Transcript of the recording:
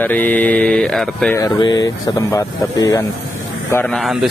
Dari RT RW setempat, tapi kan karena antusias.